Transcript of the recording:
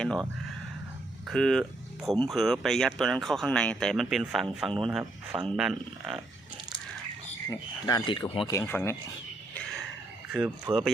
ออก คือผมเผลอไปยัดตัวนั้นเข้าข้างใน แต่มันเป็นฝั่งนู้นครับ ฝั่งด้าน เนี่ยด้านติดกับหัวเก๋งฝั่งนี้ คือเผลอไป